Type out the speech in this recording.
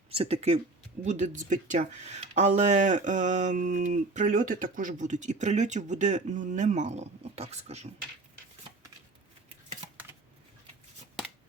Все-таки буде збиття. Але прильоти також будуть. І прильотів буде, ну, немало, отак скажу.